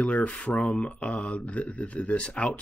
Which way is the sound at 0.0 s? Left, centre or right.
Left.